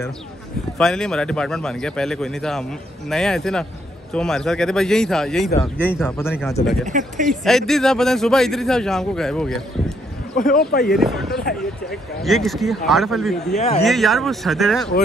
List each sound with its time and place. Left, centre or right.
0.7 s a man's voice: centre
6.9 s speech: right
7.2 s a man's voice: centre
10.3 s speech: left
11.0 s a man's voice: centre